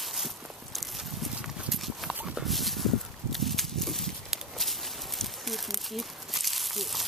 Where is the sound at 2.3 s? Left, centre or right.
Centre.